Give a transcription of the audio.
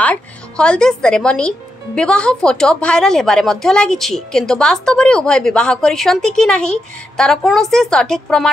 ହଳଦୀ ସେରେମନି, ବିବାହ photo viral ହେବାରେ ମଧ୍ୟ ଲାଗିଛି। କିନ୍ତୁ ବାସ୍ତବରେ ଉଭୟ ବିବାହ କରିଛନ୍ତି କି ନାହିଁ, ତାର କୌଣସି ସଠିକ ପ୍ରମାଣ।